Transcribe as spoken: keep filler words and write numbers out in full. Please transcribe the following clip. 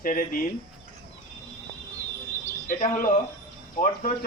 ছেড়ে দিন। এটা হলো অর্ধ।